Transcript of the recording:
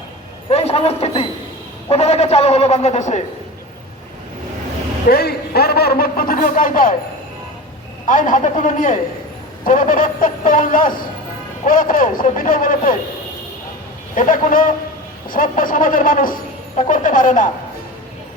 এই সংস্কৃতি কোথা থেকে চালু হলো বাংলাদেশে? এই বর্বর মধ্যযুগীয় কায়দায় আইন হাতে তুলে নিয়ে যেভাবে রক্তাক্ত উল্লাস করেছে সে ভিডিওগুলোতে, এটা কোনো সভ্য সমাজের মানুষ তা করতে পারে না।